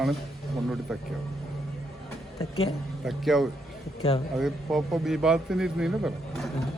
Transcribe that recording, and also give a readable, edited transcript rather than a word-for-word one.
ആണ് കൊണ്ടോട്ടി തക്യാവ്. തക്യാവ്. അതിപ്പോ വിഭാഗത്തിന് ഇരുന്നതിന് പറയാം.